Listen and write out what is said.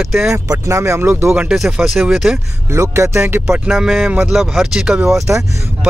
सकते हैं पटना में हम लोग 2 घंटे से फंसे हुए थे। लोग कहते हैं कि पटना में मतलब हर चीज़ का व्यवस्था है।